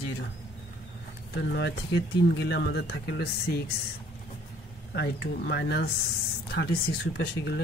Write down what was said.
0। তো 9 থেকে 3 গেলে আমাদের থাকে হলো 6 I2 minus 36 ওই পাশে গেলে।